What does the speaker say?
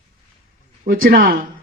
వచ్చిన.